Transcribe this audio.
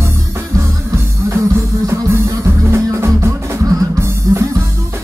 I just the pressure we apply, we are go turn it on. This is a new.